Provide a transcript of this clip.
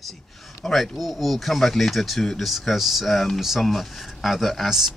See. All right, we'll come back later to discuss some other aspects.